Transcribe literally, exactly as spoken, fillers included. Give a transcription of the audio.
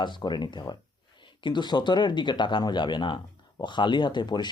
করে নিতে হয়, কিন্তু সতরের দিকে তাকানো যাবে না ও খালি হাতে পরিষ্কার।